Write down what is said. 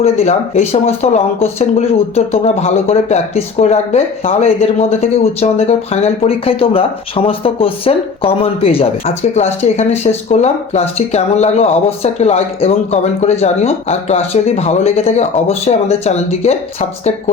করে দিলাম, এই সমস্ত লং কোশ্চেনগুলির উত্তর তোমরা ভালো করে প্র্যাকটিস করে রাখবে, তাহলে এদের মধ্যে থেকে উচ্চ মাধ্যমিকের ফাইনাল পরীক্ষায় তোমরা সমস্ত কোশ্চেন কমন পেয়ে যাবে। আজকে ক্লাসটি এখানে শেষ করলাম। ক্লাসটি কেমন লাগলো অবশ্যই একটা লাইক এবং কমেন্ট করে জানিও। আর ক্লাসটি যদি ভালো লেগে থাকে অবশ্যই আমাদের চ্যানেলটিকে সাবস্ক্রাইব।